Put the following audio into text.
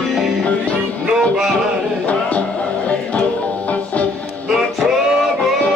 Nobody knows the trouble.